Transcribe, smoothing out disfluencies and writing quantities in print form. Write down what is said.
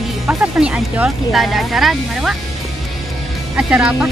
Di Pasar Seni Ancol kita ada acara di mana, Wak? Acara apa?